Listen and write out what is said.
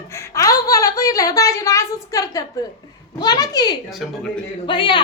अहो बोला, बघितलं दाजीना असंच करतात. बोला की. शंभू. भैया.